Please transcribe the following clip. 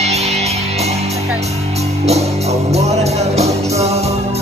Czekaj. I wanna have control.